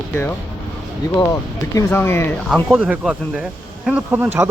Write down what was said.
볼게요. 이거 느낌상에 안 꺼도 될 것 같은데 핸드폰은 자동.